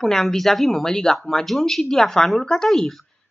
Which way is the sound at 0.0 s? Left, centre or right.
Centre.